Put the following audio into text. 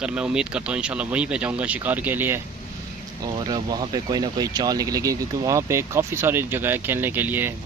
मैं उम्मीद करता हूँ इंशाल्लाह वहीं पे जाऊँगा शिकार के लिए और वहाँ पे कोई ना कोई चाल निकलेगी, क्योंकि वहाँ पे काफ़ी सारी जगह है खेलने के लिए।